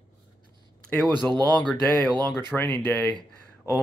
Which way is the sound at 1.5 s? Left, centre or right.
Centre.